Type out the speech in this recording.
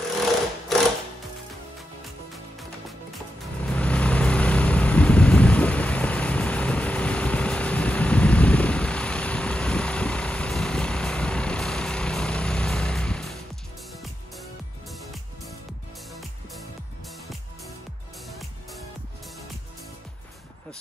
Let's